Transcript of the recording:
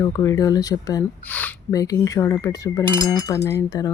ఒక వీడియోలో చెప్పాను. బేకింగ్ సోడా పెట్టి శుభ్రంగా పని అయిన తర్వాత.